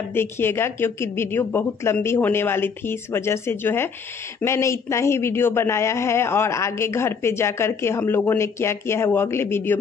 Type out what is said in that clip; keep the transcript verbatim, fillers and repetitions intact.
देखिएगा, क्योंकि वीडियो बहुत लंबी होने वाली थी, इस वजह से जो है मैंने इतना ही वीडियो बनाया है। और आगे घर पे जा कर के हम लोगों ने क्या किया है वो अगले वीडियो।